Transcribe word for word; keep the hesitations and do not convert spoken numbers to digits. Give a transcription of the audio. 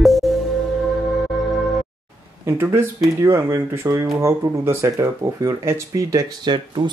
In today's video, I'm going to show you how to do the setup of your H P DeskJet two.